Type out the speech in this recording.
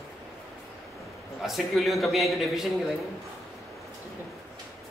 Asset की value में कमी आई तो डेप्रिसिएशन कहलाएंगे, ठीक है।